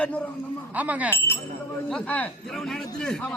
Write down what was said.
ஆமாங்க. இரவு நேரத்தில்.